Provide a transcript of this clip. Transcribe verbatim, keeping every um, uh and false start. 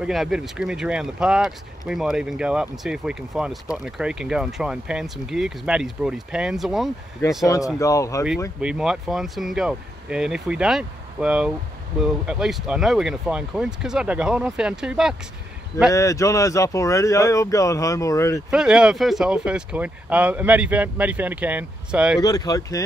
We're gonna have a bit of a scrimmage around the parks. We might even go up and see if we can find a spot in a creek and go and try and pan some gear, because Matty's brought his pans along. so, We're gonna find some gold, hopefully. We, we might find some gold. And if we don't, well, we'll at least I know we're gonna find coins, because I dug a hole and I found two bucks. Yeah, Jono's up already. Eh? I'm going home already. First, uh, first hole, first coin. Uh, Matty found, Matty found a can. So I got a Coke can.